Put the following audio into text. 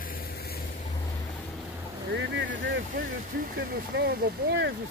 All you need to do is put your toque in the snow and go, boy, is the